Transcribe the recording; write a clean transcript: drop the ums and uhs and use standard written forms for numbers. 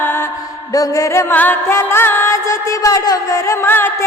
डोंगर माथ्याला ज्योतिबा डोंगर माथ्याला.